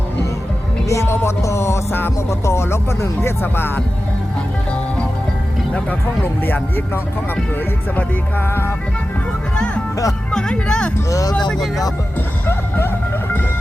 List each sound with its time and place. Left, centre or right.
0.9 s music: left
1.9 s music: left
6.4 s music: left
10.3 s speech: centre
11.1 s speech: left
11.3 s speech: centre
12.5 s music: left